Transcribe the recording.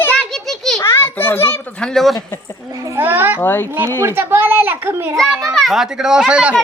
तुम्हाला झोपत थांबल्यावर. होय की. पुढचं बोलायला कमी राहा. हा, तिकडे वासायला.